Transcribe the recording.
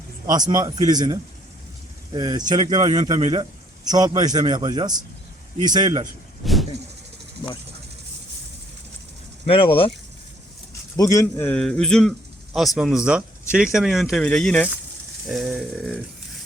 Asma filizini çelikleme yöntemiyle çoğaltma işlemi yapacağız. İyi seyirler. Başla. Merhabalar. Bugün üzüm asmamızda çelikleme yöntemiyle yine